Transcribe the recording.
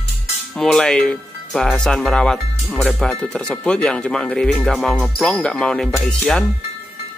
Mulai bahasan merawat murai batu tersebut yang cuma ngeriwik, nggak mau ngeplong, nggak mau nembak isian.